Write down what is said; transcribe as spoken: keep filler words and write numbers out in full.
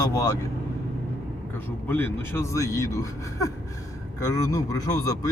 Вагі. Кажу: "Блін, ну зараз заїду". Кажу, ну прийшов.